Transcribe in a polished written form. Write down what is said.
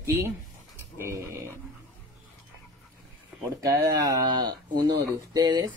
Aquí, por cada uno de ustedes.